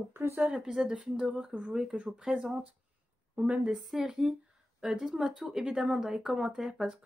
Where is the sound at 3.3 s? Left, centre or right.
Right.